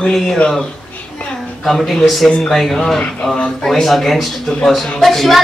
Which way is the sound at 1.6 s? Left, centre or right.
Centre.